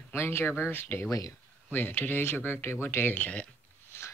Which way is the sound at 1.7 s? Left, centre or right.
Left.